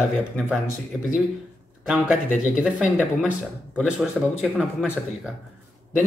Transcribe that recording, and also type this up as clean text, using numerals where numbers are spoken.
Από την εμφάνιση, επειδή κάνουν κάτι τέτοια και δεν φαίνεται από μέσα. Πολλές φορές τα παπούτσια έχουν από μέσα τελικά. Δεν